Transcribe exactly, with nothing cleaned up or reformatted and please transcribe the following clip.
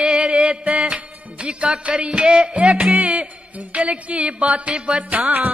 मेरे ते जी का करिए एक दिल की बात बता।